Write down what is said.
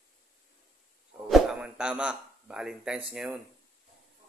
So, tamang-tama, Valentine's ngayon.